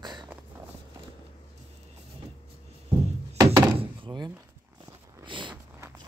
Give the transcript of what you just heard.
Закроем.